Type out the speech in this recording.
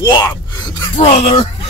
Wop! Brother!